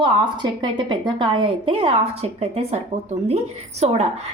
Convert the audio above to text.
Half చెక్క అయితే, పెద్ద కాయ అయితే హాఫ్ చెక్క అయితే సరిపోతుంది. సోడా.